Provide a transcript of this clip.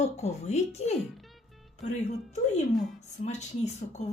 Соковиті? Приготуємо смачні соковиті.